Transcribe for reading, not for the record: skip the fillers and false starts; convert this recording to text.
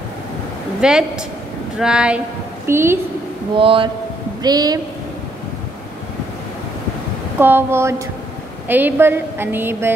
Wet, dry, peace, war, brave, coward, able, unable.